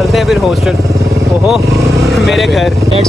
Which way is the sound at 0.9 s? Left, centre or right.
Centre.